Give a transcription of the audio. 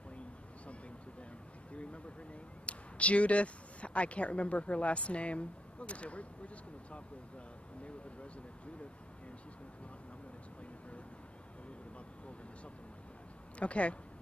Explain something to them. Do you remember her name? Judith, I can't remember her last name. Like I said, we're just going to talk with a neighborhood resident, Judith, and she's going to come out and I'm going to explain to her a little bit about the program or something like that. Okay.